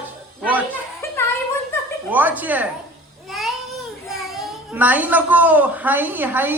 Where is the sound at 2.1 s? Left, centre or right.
Centre.